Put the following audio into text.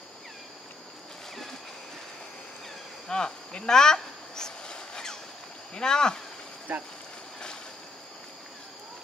អលីនដាលីណាមក ដាក់។